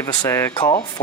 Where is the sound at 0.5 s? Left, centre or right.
Left.